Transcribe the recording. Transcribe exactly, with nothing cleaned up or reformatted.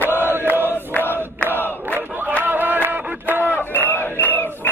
واليوم.